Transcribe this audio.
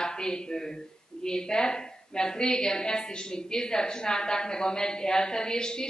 Tépő gépet, mert régen ezt is mind kézzel csinálták, meg a meggy eltevést is.